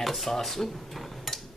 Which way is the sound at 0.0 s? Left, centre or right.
Centre.